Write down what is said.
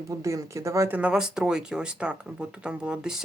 Будинки. Давайте новостройки, ось так, бо тут там було 10.